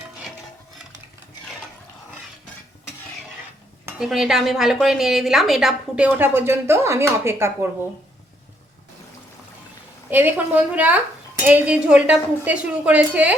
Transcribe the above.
দেখুন, এটা আমি ভালো করে নেড়ে দিলাম। এটা ফুটে ওঠা পর্যন্ত আমি অপেক্ষা করব। এই দেখুন বন্ধুরা, এই যে ঝোলটা ফুটতে শুরু করেছে।